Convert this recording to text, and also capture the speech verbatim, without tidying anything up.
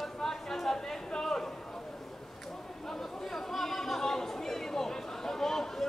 Marcas, atentos. Smirimo malo, smirimo.